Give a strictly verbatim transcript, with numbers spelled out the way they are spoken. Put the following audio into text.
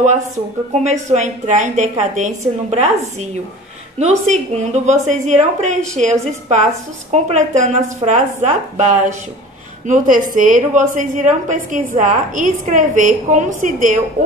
O açúcar começou a entrar em decadência no Brasil. No segundo, vocês irão preencher os espaços completando as frases abaixo. No terceiro, vocês irão pesquisar e escrever como se deu o